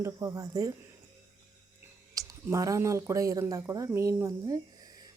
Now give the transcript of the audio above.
போகாது. மறுநாள் கூட இருந்தால் கூட மீன் வந்து.